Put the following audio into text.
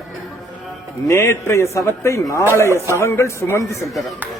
நேற்றைய சவத்தை நாளைய சவங்கள் சுமந்து சென்றன.